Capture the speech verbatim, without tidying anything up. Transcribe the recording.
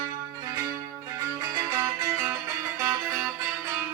(no speech)